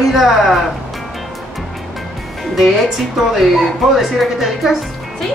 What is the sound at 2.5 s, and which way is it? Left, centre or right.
Speech, centre.